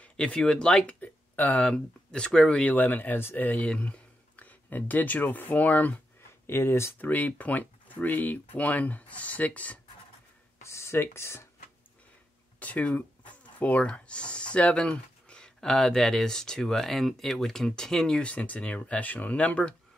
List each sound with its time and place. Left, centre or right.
0.0 s speech: left
0.8 s speech: left
1.7 s speech: centre
2.7 s speech: left
6.4 s speech: left
7.0 s speech: left
10.6 s speech: left
12.5 s speech: left; by 18.2 s centre
18.2 s speech: left